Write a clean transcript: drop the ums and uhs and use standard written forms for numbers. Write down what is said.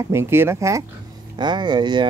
Miền kia nó khác. Đó, rồi.